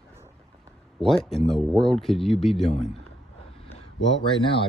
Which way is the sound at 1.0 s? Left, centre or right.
Centre.